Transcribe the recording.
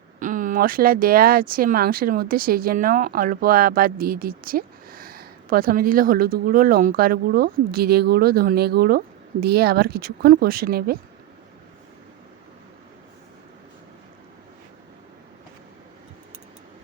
মশলা দেয়া আছে মাংসের মধ্যে, সেই জন্য অল্প আবার দিয়ে দিচ্ছে। প্রথমে দিলে হলুদ গুঁড়ো, লঙ্কার গুঁড়ো, জিরে গুঁড়ো, ধনে গুঁড়ো দিয়ে আবার কিছুক্ষণ কষে নেবে।